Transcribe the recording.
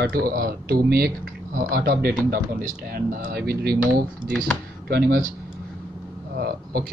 To make auto updating drop down list, and I will remove these two animals. Okay.